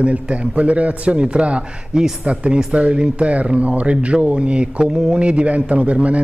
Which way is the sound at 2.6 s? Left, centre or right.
Centre.